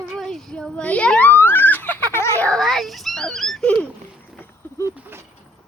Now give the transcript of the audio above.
Yavaş yavaş. Yavaş.